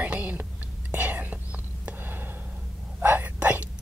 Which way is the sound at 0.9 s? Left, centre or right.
Right.